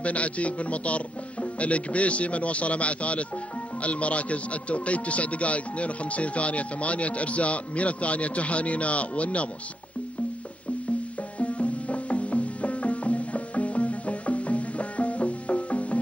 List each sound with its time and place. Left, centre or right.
0.0 s a man's voice: left
11.3 s music: left